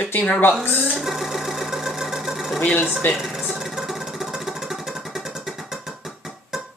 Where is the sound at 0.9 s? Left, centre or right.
Centre.